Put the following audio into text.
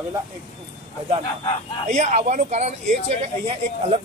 આવેલા એક મેદાનમાં અહીંયા આવવાનું કારણ એ છે કે અહીંયા એક અલગ.